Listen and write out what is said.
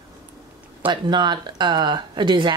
But not a disaster.